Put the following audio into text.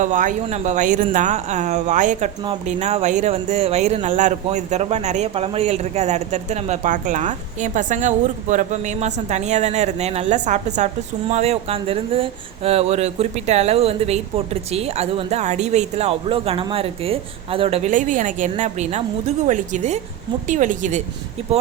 வாயும் நம்ம வயிறும் தான். வாயை கட்டணும் அப்படின்னா வயிறு நல்லாயிருக்கும். இது தொடர்பாக நிறைய பழமொழிகள் இருக்குது, அதை அடுத்தடுத்து நம்ம பார்க்கலாம். என் பசங்க ஊருக்கு போகிறப்ப மே மாதம் தனியாக தானே இருந்தேன். நல்லா சாப்பிட்டு சாப்பிட்டு சும்மாவே உட்காந்துருந்து ஒரு குறிப்பிட்ட அளவு வந்து வெயிட் போட்டுருச்சு. அது வந்து அடி வயிற்றுல அவ்வளோ கனமாக இருக்குது. அதோட விளைவு எனக்கு என்ன அப்படின்னா முதுகு வலிக்குது, முட்டி வலிக்குது. இப்போது.